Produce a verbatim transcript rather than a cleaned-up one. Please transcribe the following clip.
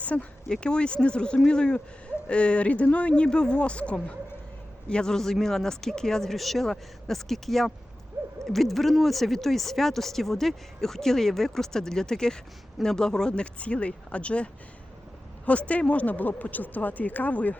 Якоюсь незрозумілою е, рідиною, ніби воском. Я зрозуміла, наскільки я згрішила, наскільки я відвернулася від тої святості води і хотіла її використати для таких неблагородних цілей. Адже гостей можна було почастувати і кавою.